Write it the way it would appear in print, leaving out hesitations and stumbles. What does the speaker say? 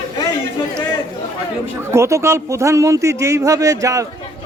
গতকাল প্রধানমন্ত্রী যেইভাবে যা।